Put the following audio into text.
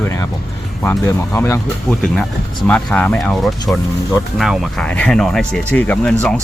ด้วยนะครับผมความเดิมของเขาไม่ต้องพูดถึงนะสมาร์ทคาร์ไม่เอารถชนรถเน่ามาขายแน่นอนให้เสียชื่อกับเงิน